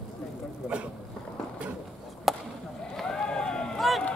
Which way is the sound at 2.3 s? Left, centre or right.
Centre.